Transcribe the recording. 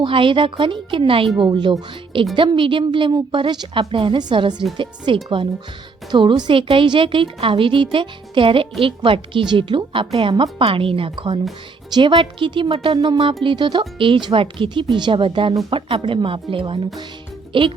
High રાખવાની કે નહીં બહુ લો, એકદમ મીડિયમ ફ્લેમ ઉપર જ આપણે આને સરસ રીતે શેકવાનું. થોડું શેકાઈ જાય કંઈક આવી રીતે, ત્યારે એક વાટકી જેટલું આપણે આમાં પાણી નાખવાનું. જે વાટકીથી મટરનો માપ લીધો હતો એ જ વાટકીથી બીજા બધાનું પણ આપણે માપ લેવાનું. એક.